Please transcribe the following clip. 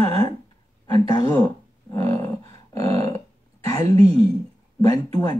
Antara tali bantuan.